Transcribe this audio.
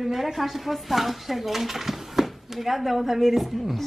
Primeira caixa postal que chegou. Obrigadão, Tamires.